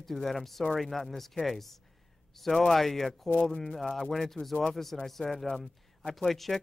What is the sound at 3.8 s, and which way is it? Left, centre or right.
Speech, centre.